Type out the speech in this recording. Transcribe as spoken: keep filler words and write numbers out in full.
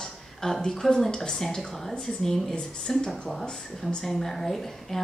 Uh, the equivalent of Santa Claus. His name is Sinterklaas, if I'm saying that right. And